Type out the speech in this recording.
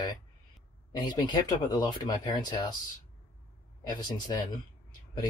And he's been kept up at the loft at my parents' house ever since then. But